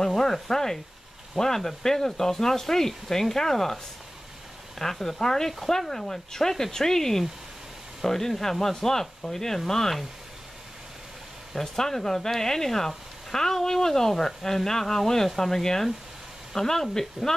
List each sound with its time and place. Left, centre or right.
0.0 s speech: centre
11.5 s speech: centre
17.2 s speech: centre